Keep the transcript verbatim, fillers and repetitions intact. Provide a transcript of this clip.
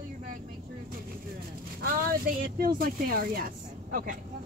Your bag, make sure your cookies are in it. Uh, they, it feels like they are, yes. Okay.